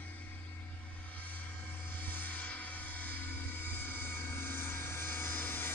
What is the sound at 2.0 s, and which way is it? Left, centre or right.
Vehicle, left.